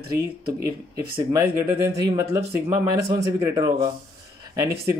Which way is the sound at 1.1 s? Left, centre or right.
Centre.